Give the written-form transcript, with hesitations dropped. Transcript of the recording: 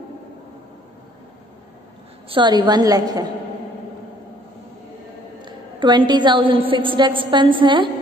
Sorry 1 lakh है। 20,000 fixed expense है।